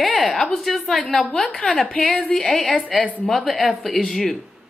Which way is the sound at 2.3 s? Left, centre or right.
Centre.